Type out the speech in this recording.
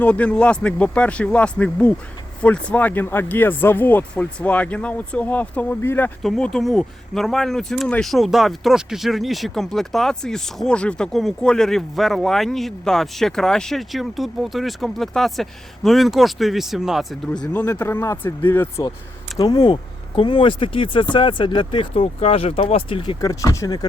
Один власник, бо перший власник був Volkswagen AG, завод Volkswagen у цього автомобіля. Тому нормальну ціну знайшов, да, трошки жирніші комплектації, схожий в такому кольорі в R-Line, да, ще краще, ніж тут, повторюсь, комплектація. Ну він коштує 18, друзі, ну не 13 900. Тому кому ось такий ЦЦ, це для тих, хто каже, та у вас тільки карчі чи не.